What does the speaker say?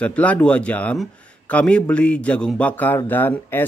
Setelah 2 jam, kami beli jagung bakar dan es.